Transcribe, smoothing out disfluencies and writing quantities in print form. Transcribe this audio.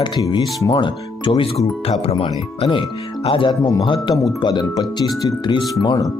થી 20 મણ 24 ગુઠ્ઠા પ્રમાણે અને આ જાતમાં મહત્તમ ઉત્પાદન 25થી 30 મણ.